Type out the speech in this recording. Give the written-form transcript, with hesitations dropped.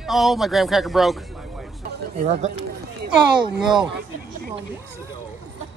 Oh, my graham cracker broke. Oh no.